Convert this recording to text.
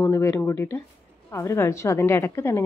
3 പേരും കൂട്ടിയിട്ട് അവർ കഴിച്ചു. അതിന്റെ ഇടയ്ക്ക് തന്നെ.